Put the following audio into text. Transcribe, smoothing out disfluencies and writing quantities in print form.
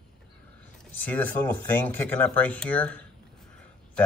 See this little thing kicking up right here?